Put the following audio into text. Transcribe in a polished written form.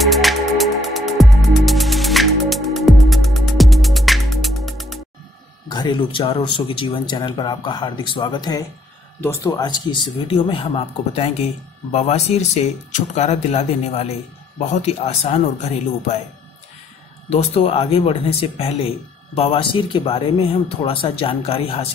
घरेलू उपचार और सुखी जीवन चैनल पर आपका हार्दिक स्वागत है। दोस्तों, आज की इस वीडियो में हम आपको बताएंगे बवासीर से छुटकारा दिला देने वाले बहुत ही आसान और घरेलू उपाय। दोस्तों, आगे बढ़ने से पहले बवासीर के बारे में हम थोड़ा सा जानकारी हासिल।